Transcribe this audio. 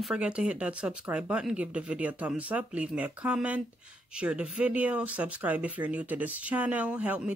Don't forget to hit that subscribe button, give the video a thumbs up, leave me a comment, share the video, subscribe if you're new to this channel, help me.